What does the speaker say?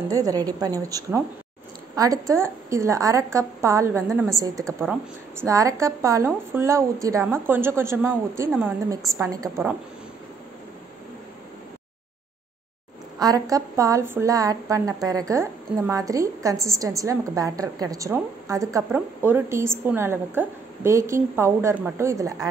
வந்து இதை ரெடி பண்ணி வச்சுக்கணும். அடுத்து இதில் அரை கப் பால் வந்து நம்ம சேர்த்துக்க போகிறோம். இந்த அரை கப் பாலும் ஃபுல்லாக ஊற்றிடாமல் கொஞ்சம் கொஞ்சமாக ஊற்றி நம்ம வந்து மிக்ஸ் பண்ணிக்க போகிறோம். அரை கப் பால் ஃபுல்லாக ஆட் பண்ண பிறகு இந்த மாதிரி கன்சிஸ்டன்சியில் நமக்கு பேட்டர் கிடச்சிரும். அதுக்கப்புறம் ஒரு டீஸ்பூன் அளவுக்கு பேக்கிங் பவுடர் மட்டும் இதில் ஆட்.